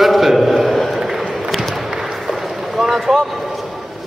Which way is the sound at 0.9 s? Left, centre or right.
Centre.